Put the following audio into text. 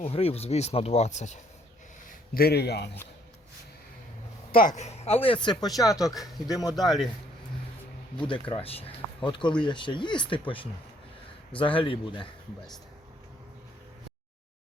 Гриб, звісно, 20. Дерев'яний. Так, але це початок, йдемо далі. Буде краще. От коли я ще їсти почну, взагалі буде best.